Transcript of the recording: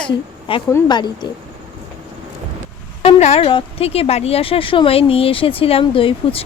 এখন বাড়িতে। আমরা রথ থেকে বাড়ি আসার সময় নিয়ে এসেছিলাম দই ফুচকা।